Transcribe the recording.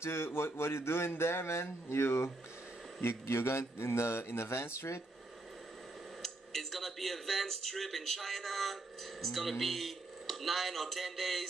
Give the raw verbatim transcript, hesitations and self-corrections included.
You, what what you doing there, man? You you you're going in the in the Vans trip? It's gonna be a Vans trip in China. It's gonna be nine or ten days.